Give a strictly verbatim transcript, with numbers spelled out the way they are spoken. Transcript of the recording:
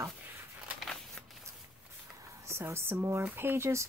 So some more pages.